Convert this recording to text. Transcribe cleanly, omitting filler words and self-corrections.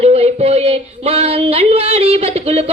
అయిపోయే మా అంగన్వాడీ బతుకులు.